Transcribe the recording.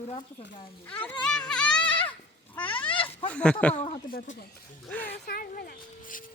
ব্যথা পাও, হাতে ব্যথা পাও। না, ছাড়বে না।